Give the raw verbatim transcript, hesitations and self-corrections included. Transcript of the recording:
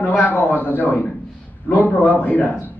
नभएको अवस्था चाहिँ होइन, लोन प्रवाह भइरहेछ।